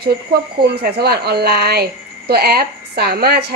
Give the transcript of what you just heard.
ชุดควบคุมแสงสว่างออนไลน์ ตัวแอปสามารถใช้